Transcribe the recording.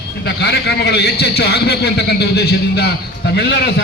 ಇಂಥ ಕಾರ್ಯಕ್ರಮಗಳು ಹೆಚ್ಚೆಚ್ಚು ಆಗಬೇಕು ಅಂತಕ್ಕಂಥ ಉದ್ದೇಶದಿಂದ ತಮ್ಮೆಲ್ಲರ.